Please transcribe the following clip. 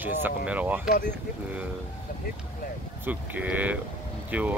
ཟ་གི་མེད་ར་བ། ཙུ་གེ་རྒྱུ།